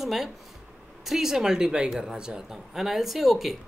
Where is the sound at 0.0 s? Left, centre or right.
Centre.